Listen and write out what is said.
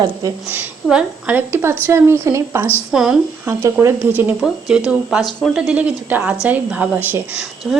লাগবে। এবার আরেকটি পাত্রে আমি এখানে পাঁচফোড়ন হালকা করে ভেজে নেব, যেহেতু পাঁচফোড়নটা দিলে কিন্তু একটা আচারি ভাব আসে। যখন।